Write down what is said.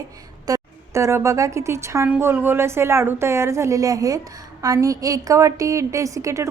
तर बघा किती छान गोल गोल असे लाडू तयार झालेले आहेत आणि एका वाटी डेसिकेटेड.